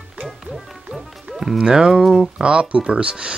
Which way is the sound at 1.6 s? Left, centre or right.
Right.